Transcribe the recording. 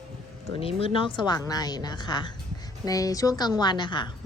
ตัวนี้มืดนอกสว่างในนะคะ ในช่วงกลางวันนะคะ